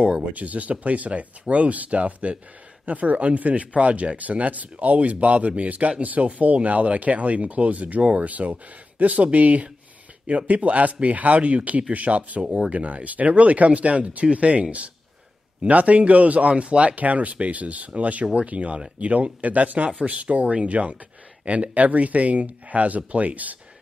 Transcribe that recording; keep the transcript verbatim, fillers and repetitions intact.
Which is just a place that I throw stuff that for unfinished projects, and that's always bothered me. It's gotten so full now that I can't hardly even close the drawer. So this will be, you know, people ask me, how do you keep your shop so organized? And it really comes down to two things. Nothing goes on flat counter spaces unless you're working on it. You don't, that's not for storing junk. And everything has a place.